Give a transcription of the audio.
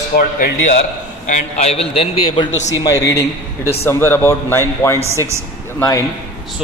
Called LDR, and I will then be able to see my reading. It is somewhere about 9.69. So